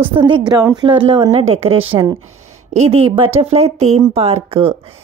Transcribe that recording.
వస్తుంది గ్రౌండ్ ఫ్లోర్లో ఉన్న డెకరేషన్. ఇది butterfly theme park.